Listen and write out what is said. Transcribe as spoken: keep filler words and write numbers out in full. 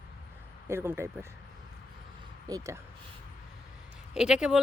এরকম টাইপের। এইটা এটাকে বলে।